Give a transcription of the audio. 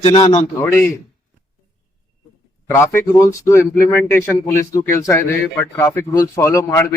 ಜನ ಅನ್ನೋಂಥ. ನೋಡಿ, traffic rules implementation police ಕೆಲಸ ಇದೆ, but traffic rules follow.